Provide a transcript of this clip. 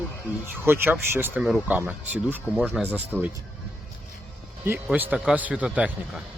Хоча б з чистими руками. Сідушку можна і застелити. І ось така світотехніка.